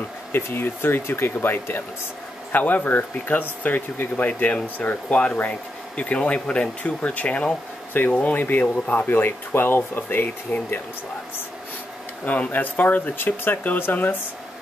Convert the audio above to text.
If you use 32 gigabyte DIMMs. However, because 32 gigabyte DIMMs are quad rank, you can only put in 2 per channel, so you'll only be able to populate 12 of the 18 DIMM slots. As far as the chipset goes on this,